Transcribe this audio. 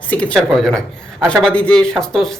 চিকিৎসার প্রয়োজন হয়। আশাবাদী যে স্বাস্থ্য